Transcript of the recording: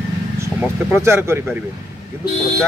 ସମସ୍ତେ ପ୍ରଚାର କରିପାରିବେ, କିନ୍ତୁ ପ୍ରଚାର।